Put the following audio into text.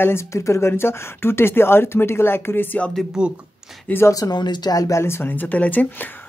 Balance prepare गरिन्छ to test the arithmetical accuracy of the book is also known as trial balance भनिन्छ त्यसलाई चाहिँ।